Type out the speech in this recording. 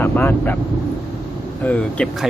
ามารถแบบ เก็บไข